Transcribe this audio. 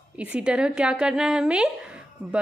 इसी तरह क्या करना है हमें?